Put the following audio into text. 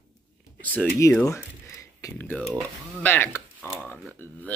So you can go back on the